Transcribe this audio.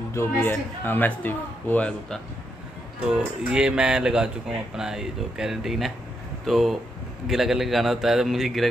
जो भी है, हाँ मैस्टिफ, वो है कुत्ता। तो ये मैं लगा चुका हूँ अपना ये जो क्वारंटीन है। तो गिला कर लगाना होता है तो मुझे गिला।